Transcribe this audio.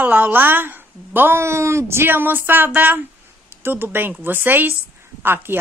Olá, olá, bom dia, moçada! Tudo bem com vocês? Aqui